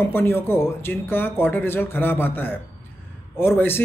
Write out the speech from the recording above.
कंपनियों को जिनका क्वार्टर रिजल्ट ख़राब आता है। और वैसे।